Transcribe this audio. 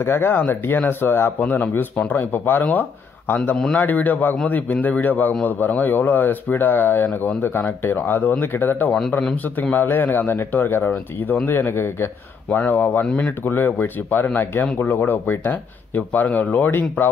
அதுக்காக அந்த DNS app வந்து நம்ம யூஸ் பண்ணுறோம். இப்போ பாருங்க, அந்த முன்னாடி வீடியோ பார்க்கும்போது இப்போ இந்த வீடியோ பார்க்கும்போது பாருங்கள் எவ்வளோ ஸ்பீடாக எனக்கு வந்து கனெக்ட் ஆயிரும். அது வந்து கிட்டத்தட்ட 1.5 நிமிஷத்துக்கு மேலே எனக்கு அந்த நெட்வொர்க் எரர் வந்துச்சு. இது வந்து எனக்கு ஒன் மினிட்குள்ளேயே போயிடுச்சு. பாரு, நான் கேமுக்குள்ளே கூட போயிட்டேன். இப்போ பாருங்கள், லோடிங்.